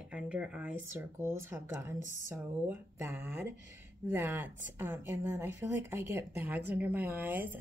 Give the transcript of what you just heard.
Under eye circles have gotten so bad that, and then I feel like I get bags under my eyes.